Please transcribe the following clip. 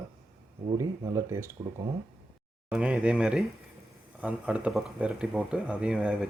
ஊறி நல்லா டேஸ்ட் கொடுக்கும். பாருங்க, இதேமாதிரி அடுத்த பக்கம் பெரட்டி போட்டு அதையும் வேக.